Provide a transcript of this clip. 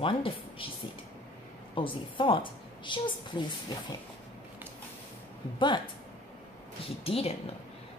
Wonderful, she said. Ozzie thought she was pleased with him. But he didn't know.